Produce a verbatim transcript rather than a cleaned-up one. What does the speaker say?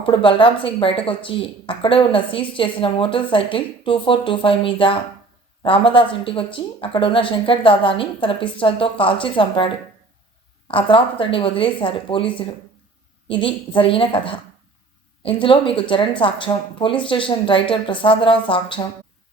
అప్పుడు బలరాం సింగ్ బయటకు వచ్చి అక్కడే ఉన్న సీజ్ చేసిన motor cycle two four two five మీద రామదాస్ ఇంటికి వచ్చి అక్కడ ఉన్న శంకర్ దాదాని తన పిస్టల్తో కాల్చి చంపాడు. ఆ తర్వాత అతన్ని వదిలేశారు పోలీసులు. ఇది జరిగిన కథ. ఇందులో మీకు చరణ్ సాక్ష్యం, police station writer Prasadarao సాక్ష్యం.